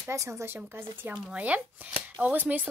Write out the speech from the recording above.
Specijalno, sad ću vam pokazati ja moje. Ovo smo isto.